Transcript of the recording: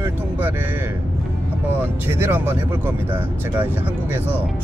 통발을 한번 제대로 한번 해볼 겁니다. 제가 이제 한국에서.